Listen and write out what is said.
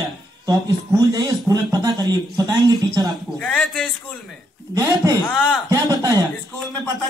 तो आप स्कूल जाइए, स्कूल में पता करिए, बताएंगे टीचर आपको। गए थे स्कूल में। गए थे? हाँ। क्या बताया? स्कूल में पता।